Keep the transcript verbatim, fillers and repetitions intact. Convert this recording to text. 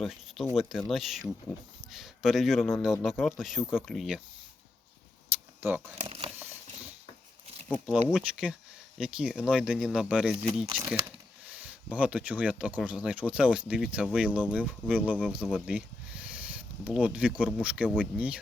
Використовувати на щуку. Перевірено неоднократно, щука клює. Так. Поплавочки, які знайдені на березі річки. Багато чого я також знайшов. Оце ось, дивіться, виловив, виловив з води. Було дві кормушки в одній.